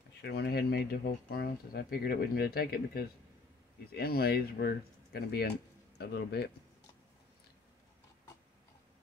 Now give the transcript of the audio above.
I should have went ahead and made the whole 4 ounces. I figured it wasn't going to take it because these inlays were going to be a little bit.